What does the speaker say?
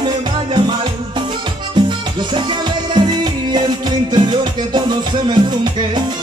Me vaya mal. Yo sé que alegraría en tu interior que todo se me trunque.